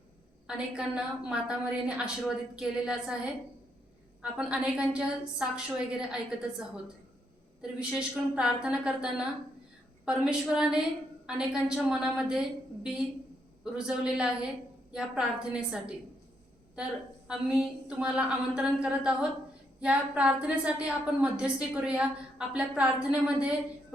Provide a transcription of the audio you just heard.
अनेकांना माता मरियेने आशीर्वादित केलेलाच आहे. आपण अनेकांच्या साक्ष वगैरे ऐकतच आहोत. तर विशेष करून प्रार्थना करताना परमेश्वराने अनेकांच्या मनामध्ये बी रुजवलेलं आहे या प्रार्थनेसाठी. तर आम्ही तुम्हाला आमंत्रण करत आहोत, या प्रार्थनेसाठी आपण मध्यस्थी करूया. आपल्या प्रार्थनेमध्ये.